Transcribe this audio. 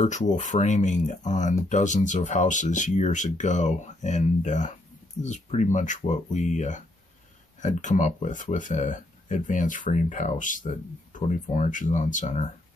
Virtual framing on dozens of houses years ago, and this is pretty much what we had come up with an advanced framed house that 24 inches on center.